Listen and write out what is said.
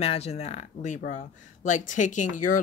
Imagine that, Libra, like taking your